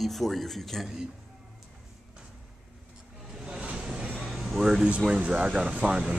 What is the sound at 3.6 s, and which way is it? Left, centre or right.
Music, centre.